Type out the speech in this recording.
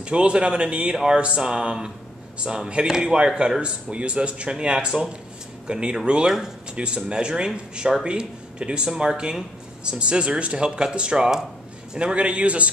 The tools that I'm going to need are some heavy-duty wire cutters. We'll use those to trim the axle. Going to need a ruler to do some measuring, Sharpie to do some marking, some scissors to help cut the straw, and then we're going to use a